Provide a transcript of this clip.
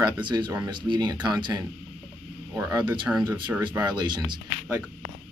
Practices or misleading content or other terms of service violations. Like,